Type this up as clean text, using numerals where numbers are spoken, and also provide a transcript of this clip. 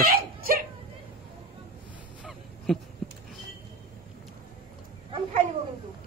আমি খাই নিবো কিন্তু।